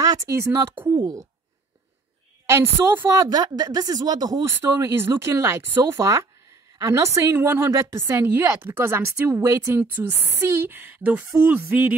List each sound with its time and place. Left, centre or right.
0.0 s a sound: right
0.3 s speech: right
2.5 s speech: right
3.1 s a woman's voice: right
4.5 s speech: right
7.3 s speech: right
9.8 s a woman's voice: right